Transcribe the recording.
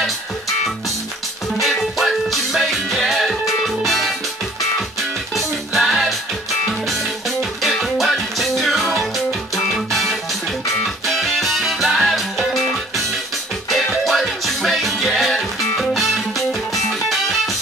It's what you make it. Life is what you do. Life is what you make it.